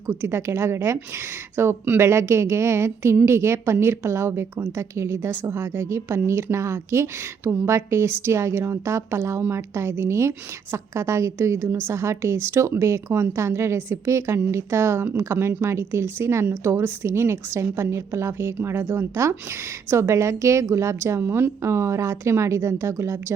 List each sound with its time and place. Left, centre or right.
0.1 s a woman's voice: right